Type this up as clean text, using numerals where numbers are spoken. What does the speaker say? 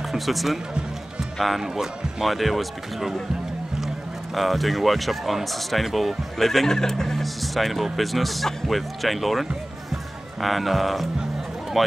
From Switzerland, and what my idea was, because we were doing a workshop on sustainable living, sustainable business with Jane Lauren, and my